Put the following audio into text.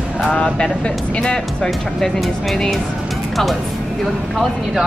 Benefits in it, so chuck those in your smoothies. Colors. If you're looking for colors in your diet,